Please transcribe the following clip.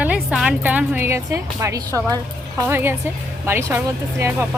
তাহলে স্নান টান হয়ে গেছে, বাড়ির সবার খাওয়া হয়ে গেছে। বাড়ির সবার বলতে শ্রেয়ার পাপা।